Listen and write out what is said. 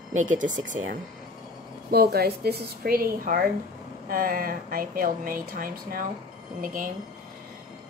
Make it to 6 a.m. Well guys, this is pretty hard. I failed many times now in the game.